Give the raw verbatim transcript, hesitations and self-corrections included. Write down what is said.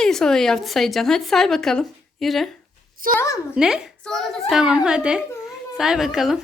Sonra yaptı sayacaksın. Hadi say bakalım. Yürü. Sonra mı? Ne? Sonra da Tamam hadi. Say bakalım.